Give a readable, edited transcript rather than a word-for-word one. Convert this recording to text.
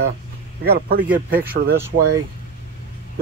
I got a pretty good picture this way.